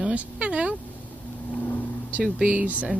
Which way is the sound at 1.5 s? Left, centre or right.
Left.